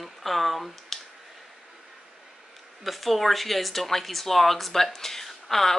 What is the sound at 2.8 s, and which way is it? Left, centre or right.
Speech, centre.